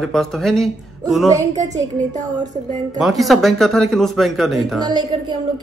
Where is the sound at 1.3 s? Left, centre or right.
Centre.